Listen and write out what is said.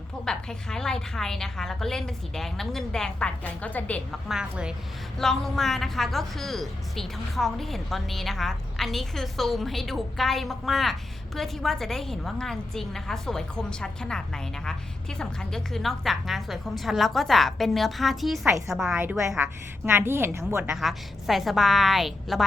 พวกแบบคล้ายๆลายไทยนะคะ แล้วก็เล่นเป็นสีแดงน้ำเงินแดงตัดกันก็จะเด่นมากๆเลยรองลงมานะคะก็คือสีทองทองๆที่เห็นตอนนี้นะคะ อันนี้คือซูมให้ดูใกล้มากๆ เพื่อที่ว่าจะได้เห็นว่างานจริงนะคะ สวยคมชัดขนาดไหนนะคะ ที่สำคัญก็คือนอกจากงานสวยคมชัดแล้วก็จะเป็นเนื้อผ้าที่ใส่สบายด้วยค่ะ งานที่เห็นทั้งหมดนะคะ ใส่สบายระบาย